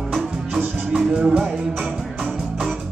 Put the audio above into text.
If you just treat her right.